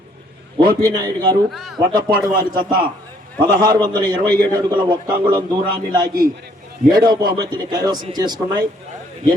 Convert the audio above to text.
గోపీనాయుడు గారు కొండపాడు వారి జత 1627 అడుగుల 1 అంగుళం దూరాన్ని లాగి ఏడవ బహుమతిని కైవసం చేసుకున్నాయి.